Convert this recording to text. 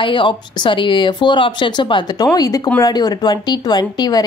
4 ஆப்ஷன்ஸும் பார்த்துட்டோம். இதுக்கு முன்னாடி ஒரு 2020 வரை.